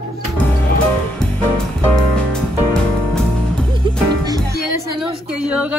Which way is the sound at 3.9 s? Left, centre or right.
Centre.